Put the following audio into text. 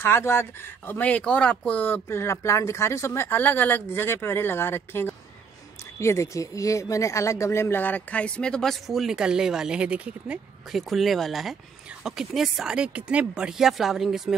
खाद वाद मैं एक और आपको प्लांट दिखा रही हूँ, सब मैं अलग अलग जगह पे मैंने लगा रखे हैं। ये देखिए, ये मैंने अलग गमले में लगा रखा है, इसमें तो बस फूल निकलने वाले हैं। देखिए कितने खुलने वाला है और कितने सारे, कितने बढ़िया फ्लावरिंग इसमें।